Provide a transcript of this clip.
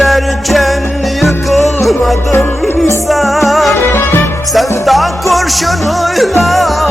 Derken yıkılmadımsa, sevda kurşunuyla.